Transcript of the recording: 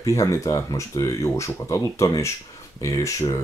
Pihenni, tehát most jó sokat aludtam is, és